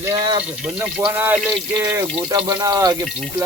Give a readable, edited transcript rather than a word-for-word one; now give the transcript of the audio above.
એટલે ભાઈબંધનો ફોન આવે એટલે કે ગોટા બનાવવા કે ભૂખ.